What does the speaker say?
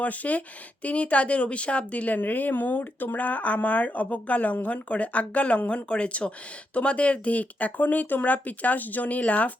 বসে তিনি তাদের অভিশাপ দিলেন, রে মূঢ়, তোমরা আমার আজ্ঞা লঙ্ঘন করেছ, তোমাদের ধিক, এখনই তোমরা পিশাচযোনি লাভ।